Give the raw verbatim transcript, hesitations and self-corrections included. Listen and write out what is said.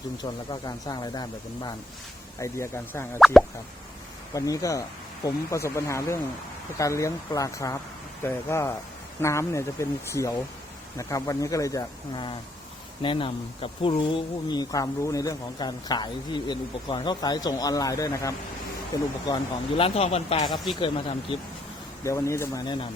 ชุมชนแล้วก็การสร้างรายได้แบบบ้านๆไอเดียการสร้างอาชีพครับ วันนี้ก็ผมประสบปัญหาเรื่องการเลี้ยงปลาคาร์ฟแต่ก็น้ำเนี่ยจะเป็นเขียวนะครับ วันนี้ก็เลยจะมา แนะนำกับผู้รู้ผู้มีความรู้ในเรื่องของการขายที่เป็นอุปกรณ์เขาขายส่งออนไลน์ด้วยนะครับ เป็นอุปกรณ์ของอยู่ร้านทองพันปลาครับที่เคยมาทำคลิป เดี๋ยววันนี้จะมาแนะนำ